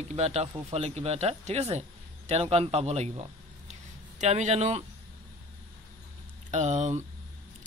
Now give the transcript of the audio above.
কিবা এটা, সোঁফালে কিবা এটা, ঠিক আছে? তেনেকুৱা আমি পাব লাগিব। এতিয়া আমি জানো।